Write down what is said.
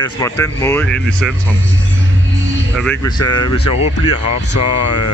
Mig den måde ind i centrum. Jeg ved ikke, hvis jeg overhovedet bliver heroppe, så.